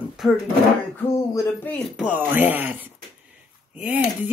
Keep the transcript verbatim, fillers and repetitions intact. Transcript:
Pretty darn cool with a baseball hat. Yeah, did you?